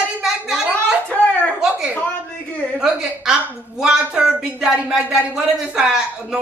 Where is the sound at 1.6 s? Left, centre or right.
Centre.